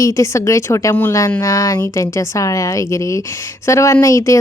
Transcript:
इथे सगळे छोट्या मुलांना आणि त्यांच्या साळ्या वगैरे सर्वांना इथे.